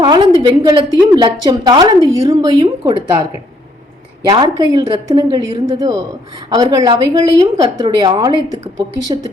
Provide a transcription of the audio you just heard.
தாலந்து வெண்கலத்தையும் 1,00,000 தாலந்து இரும்பையும் கொடுத்தார்கள். யார் கையில் ரத்தினங்கள் இருந்ததோ அவர்கள் அவைகளையும் கர்த்தருடைய ஆலயத்துக்கு பொக்கிஷத்திற்கு.